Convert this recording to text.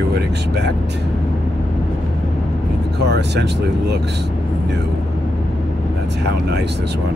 You would expect. And the car essentially looks new. That's how nice this one.